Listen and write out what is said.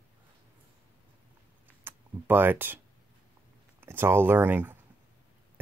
But it's all learning.